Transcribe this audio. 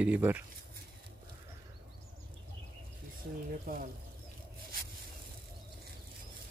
River. This is Nepal.